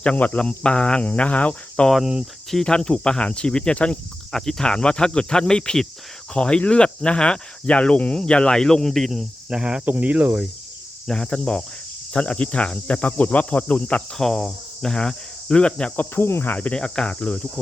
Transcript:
จังหวัดลำปางนะฮะตอนที่ท่านถูกประหารชีวิตเนี่ยท่านอธิษฐานว่าถ้าเกิดท่านไม่ผิด ขอให้เลือดนะฮะอย่าไหลลงดินนะฮะตรงนี้เลย นะฮะท่านบอกท่านอธิษฐาน แต่ปรากฏว่าพอโดนตัดคอนะฮะเลือดเนี่ยก็พุ่งหายไปในอากาศเลยทุกคน